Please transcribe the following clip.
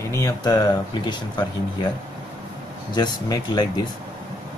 Any of the application for in here, just make like this.